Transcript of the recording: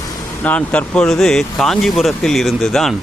நான் தற்பொழுது காஞ்சிபுரத்தில் இருந்துதான்.